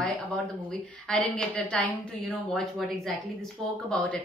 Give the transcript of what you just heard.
About the movie. I didn't get the time to, you know, watch what exactly they spoke about it.